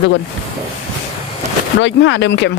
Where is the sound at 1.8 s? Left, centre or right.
Left.